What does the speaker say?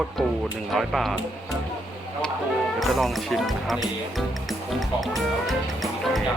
ตรปู100 บาท เดี๋ยวจะลองชิมนะครับ โอเค